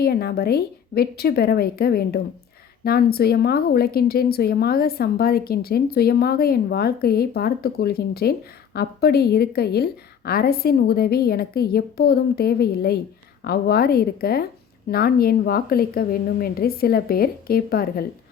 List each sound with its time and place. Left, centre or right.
0.0 s a woman's voice: left